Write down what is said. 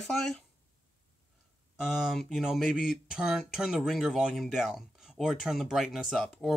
You know, maybe turn the ringer volume down or turn the brightness up or